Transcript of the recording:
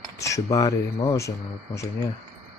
3 bary, może, nawet może nie.